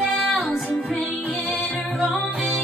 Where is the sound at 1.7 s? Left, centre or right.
Left.